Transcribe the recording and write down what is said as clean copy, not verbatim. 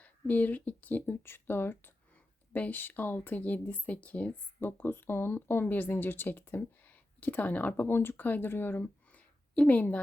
1, 2, 3, 4, 5, 6, 7, 8, 9, 10, 11 zincir çektim. 2 tane arpa boncuk kaydırıyorum. İlmeğimden